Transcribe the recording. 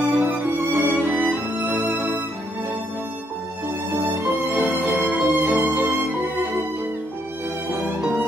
(no speech)